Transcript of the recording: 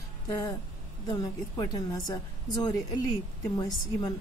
تہٕ دوٚپنکھ یِتھ پٲٹھۍ ہسا ظہورِ علی، تِم ٲسۍ یِمن۔